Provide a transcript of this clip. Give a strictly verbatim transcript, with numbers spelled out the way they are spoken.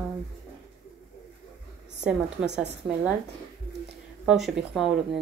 ზემოთ მოსასხმელად. ბავშვები ხმაურობდნენ.